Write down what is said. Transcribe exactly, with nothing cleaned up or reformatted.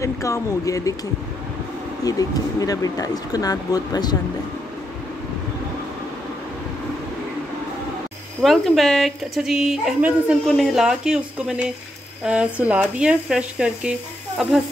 And काम हो गया है। देखें, ये देखें मेरा बेटा, इसको नात बहुत पसंद है। Welcome back. अच्छा जी, अहमद हसन को नहला के उसको मैंने आ, सुला दिया है फ्रेश करके। अब।